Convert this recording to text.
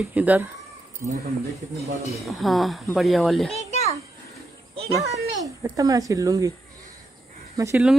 इधर। मौसम देख कितने बादल। हाँ बढ़िया वाले। बेटा मैं छील लूंगी, मैं छील लूंगी।